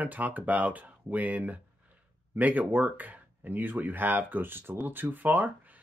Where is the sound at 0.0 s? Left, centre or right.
Right.